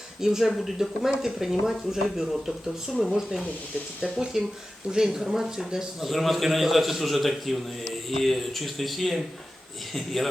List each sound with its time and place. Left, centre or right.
0.2 s a man's voice: centre